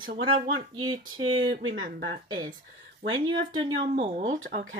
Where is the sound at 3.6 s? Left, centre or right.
Right.